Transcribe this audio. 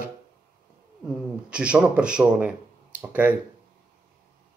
Ci sono persone, ok?